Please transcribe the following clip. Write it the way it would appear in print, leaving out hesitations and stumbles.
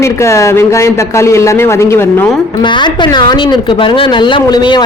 இருக்க வெங்காயம் தக்காளி எல்லாமே வதங்கி வரணும். நம்ம ஆட் பண்ண ஆனியன் இருக்கு பாருங்க, நல்லா முழுமையாக.